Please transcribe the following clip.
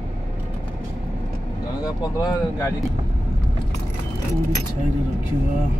ଜଣକା 15 ଗାଡ଼ି। କୋଉଠି ଛାଇରେ ରଖିବା?